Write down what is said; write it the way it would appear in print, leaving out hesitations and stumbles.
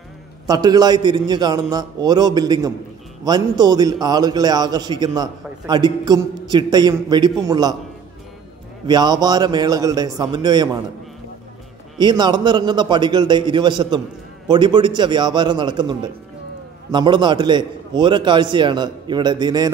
തട്ടുകളായി തിരിഞ്ഞു കാണുന്ന ഓരോ ബിൽഡിങ്ങും വൻതോതിൽ ആളുകളെ ആകർഷിക്കുന്ന അടുക്കും ചിട്ടയും വെടിപ്പുമുള്ള വ്യാപാരമേളകളുടെ സമന്വയമാണ്. ഈ നടന്നിറങ്ങുന്ന പടികളുടെ ഇരുവശത്തും പൊടിപൊടിച്ച വ്യാപാരം നടക്കുന്നുണ്ട്. നമ്മുടെ നാട്ടിലെ പൂരക്കാഴ്ചയാണ് ഇവിടെ ദിനേന.